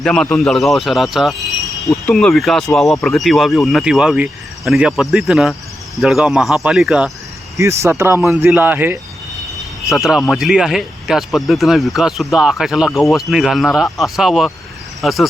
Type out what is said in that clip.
माध्यमातून जळगाव शहराचा उत्तुंग विकास व्हावा, प्रगती व्हावी, उन्नती व्हावी. आणि ज्या पद्धतीनं जळगाव महापालिका ही 17 मंजिला आहे, 17 मजली आहे, त्याच पद्धतीनं विकाससुद्धा आकाशाला गवसणी घालणारा असावं असं.